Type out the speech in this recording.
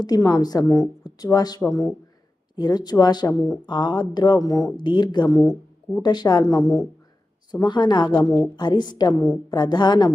మాంసము, ఉచ్ఛ్వాసము, నిరుచ్ఛ్వాసము, ఆర్ద్రము, దీర్ఘము, కూటశాల్మము, సుమహనాగము, అరిష్టము, ప్రధానము.